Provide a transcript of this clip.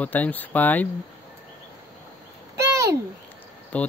Times 5. 10. 2.